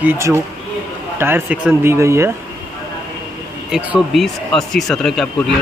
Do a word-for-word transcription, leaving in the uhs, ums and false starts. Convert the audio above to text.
की जो tyre section दी गई है एक सौ बीस अस्सी सत्रह के आपको रियर।